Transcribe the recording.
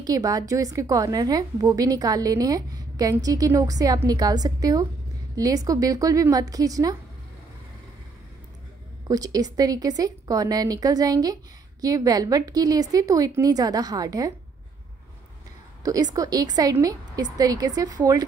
के बाद जो इसके कॉर्नर है वो भी निकाल लेने हैं। कैंची की नोक से आप निकाल सकते हो। लेस को बिल्कुल भी मत खींचना। कुछ इस तरीके से कॉर्नर निकल जाएंगे। ये वेलवेट की लेस थी तो इतनी ज़्यादा हार्ड है। तो इसको एक साइड में इस तरीके से फोल्ड।